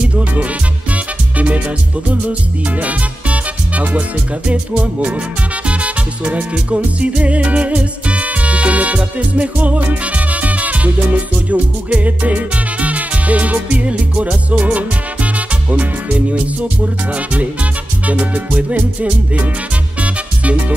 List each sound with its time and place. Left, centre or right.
0.0 s music: right
2.8 s music: right